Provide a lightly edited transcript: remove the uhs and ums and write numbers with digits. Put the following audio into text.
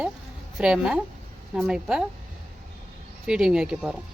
ஃப்ரேமை நம்ம இப்போ ஃபீடிங் வைக்க போகிறோம்.